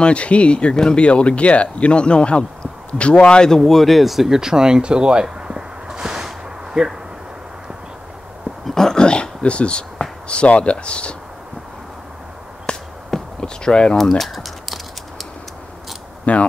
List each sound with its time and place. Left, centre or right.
0.0 s speech: left
3.4 s speech: centre; by 5.2 s right
5.2 s a sound: centre
8.6 s dog: centre
9.0 s speech: left
12.7 s a sound: left
13.4 s speech: left
13.9 s typing: centre
16.3 s speech: left